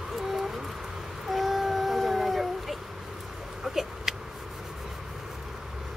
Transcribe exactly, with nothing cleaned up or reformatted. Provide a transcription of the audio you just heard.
大丈夫大丈夫。はい。オッケー。